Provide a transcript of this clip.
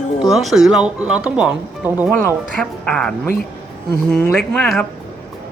ตัวหนังสือเราต้องบอกตรงๆว่าเราแทบอ่านไม่ เล็กมากครับ